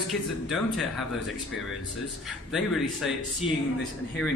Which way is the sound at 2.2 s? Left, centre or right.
Centre.